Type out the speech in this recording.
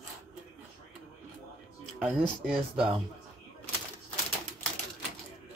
And this is the